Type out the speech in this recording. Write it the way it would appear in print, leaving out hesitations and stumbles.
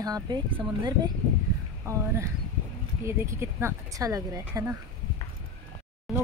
यहाँ पे समुंदर पे, और ये देखिए कितना अच्छा लग रहा है, है ना।